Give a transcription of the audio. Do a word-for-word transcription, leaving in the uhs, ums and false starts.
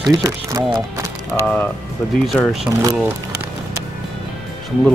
These are small, uh, but these are some little, some little.